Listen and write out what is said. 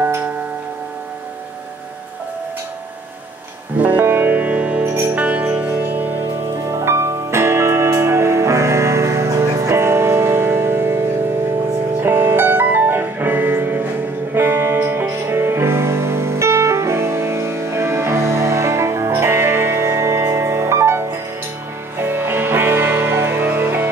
(no speech)